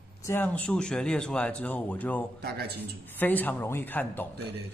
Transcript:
这样数学列出来之后，我就大概清楚，非常容易看懂。对对。